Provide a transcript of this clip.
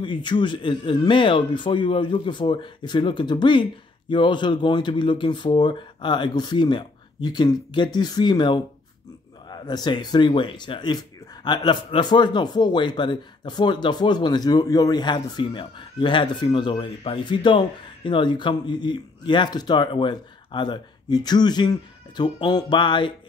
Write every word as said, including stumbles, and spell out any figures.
You choose a, a male before you are looking for, if you're looking to breed, you're also going to be looking for uh, a good female. You can get this female, uh, let's say three ways. Uh, if uh, the, the first, no, four ways, but the fourth, the fourth one is you, you already have the female. You have the females already. But if you don't, you know, you come, you, you, you have to start with either you're choosing to own, buy.